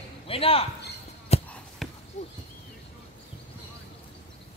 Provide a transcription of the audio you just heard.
Buena.